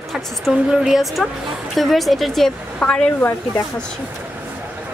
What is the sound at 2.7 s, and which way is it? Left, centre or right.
Speech, left.